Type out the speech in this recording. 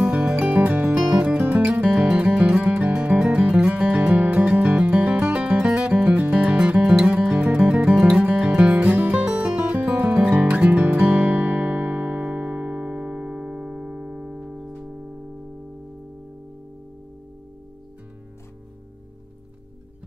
(no speech)